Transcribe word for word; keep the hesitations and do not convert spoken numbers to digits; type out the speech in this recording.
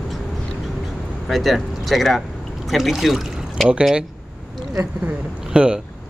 Right there. Check it out. Tempe two. Okay. Huh.